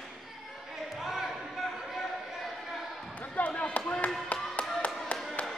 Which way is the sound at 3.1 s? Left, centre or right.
Left.